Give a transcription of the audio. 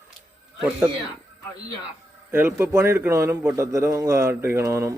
എളുപ്പപ്പണി എടുക്കണവനും പൊട്ടത്തരം കാട്ടിക്കണവനും.